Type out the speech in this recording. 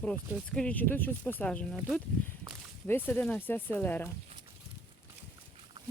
Просто от скажіть, чи тут щось посаджено? Тут висадена вся селера.